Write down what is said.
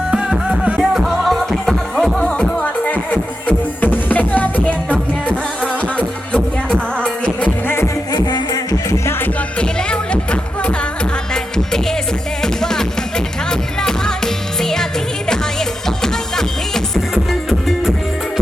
รอไม่มาโคแต่ เนื้อเทียนดอกนา ทุกอย่างที่แพ้ ได้ก็ดีแล้วเลือกคำว่าแต่นี่แสดงว่าแกล้งทำลายเสียที่ใดต้องได้กับพี่